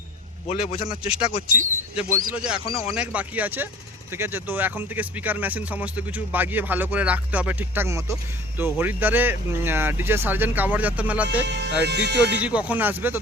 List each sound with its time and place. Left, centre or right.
0.4 s a man's voice: left
1.5 s speech: centre
2.6 s a man's voice: left
2.9 s speech: centre
11.4 s speech: right
12.4 s speech: centre